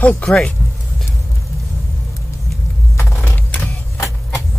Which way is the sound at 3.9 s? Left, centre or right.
Left.